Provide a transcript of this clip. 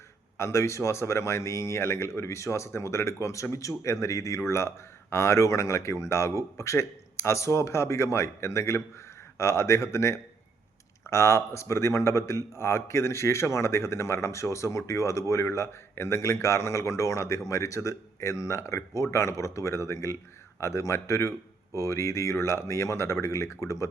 അന്ധവിശ്വാസപരമായി നീങ്ങി അല്ലെങ്കിൽ ഒരു വിശ്വാസത്തെ മുതലെടുക്കുവാൻ ശ്രമിച്ചു എന്ന രീതിയിലുള്ള ആരോപണങ്ങളൊക്കെ ഉണ്ടാകൂ. പക്ഷേ അസ്വാഭാവികമായി എന്തെങ്കിലും അദ്ദേഹത്തിനെ ആ സ്മൃതി മണ്ഡപത്തിൽ ആക്കിയതിന് ശേഷമാണ് അദ്ദേഹത്തിൻ്റെ മരണം, ശ്വാസം മുട്ടിയോ അതുപോലെയുള്ള എന്തെങ്കിലും കാരണങ്ങൾ കൊണ്ടോ ആണ് അദ്ദേഹം മരിച്ചത് എന്ന റിപ്പോർട്ടാണ് പുറത്തു വരുന്നതെങ്കിൽ അത് മറ്റൊരു രീതിയിലുള്ള നിയമ നടപടികളിലേക്ക് കുടുംബ.